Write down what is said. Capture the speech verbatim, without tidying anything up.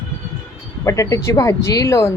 बटाट्याची भाजी, लोण.